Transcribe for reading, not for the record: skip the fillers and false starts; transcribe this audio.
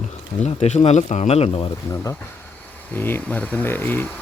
നല്ല അത്യാവശ്യം നല്ല തണലുണ്ട് മരത്തിന് കേട്ടോ. ഈ മരത്തിന്റെ ഈ